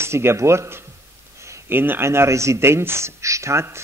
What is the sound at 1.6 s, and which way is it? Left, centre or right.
Speech, right.